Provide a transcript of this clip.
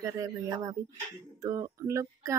कर रहे हैं भैया भाभी। तो उन लोग का।